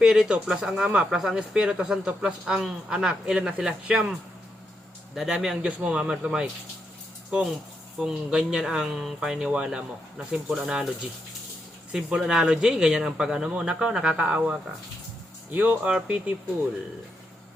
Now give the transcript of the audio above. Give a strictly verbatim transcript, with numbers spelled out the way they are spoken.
Espiritu plus ang Ama plus ang Espiritu Santo plus ang Anak. Ilan na sila? Siyam. Dadami ang Diyos mo, Mama Mike. Kung kung ganyan ang paniniwala mo na simple analogy. Simple analogy, ganyan ang pag-ano mo. Nakaw, nakakaawa ka. You are pitiful.